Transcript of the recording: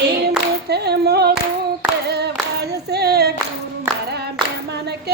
મીઠે મોડું કહેવાય છે, ગુરુ મારા મહેમાન.